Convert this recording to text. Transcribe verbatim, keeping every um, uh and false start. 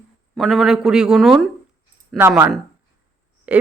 মনে মনে কুড়ি গুনুন, নামান।